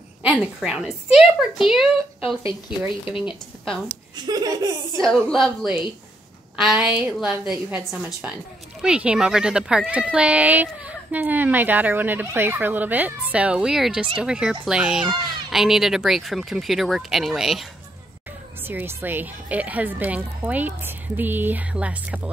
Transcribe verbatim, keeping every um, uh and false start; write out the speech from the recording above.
And the crown is super cute. Oh, thank you. Are you giving it to the phone? That's so lovely. I love that you had so much fun. We came over to the park to play. And my daughter wanted to play for a little bit, so we are just over here playing. I needed a break from computer work anyway. Seriously, it has been quite the last couple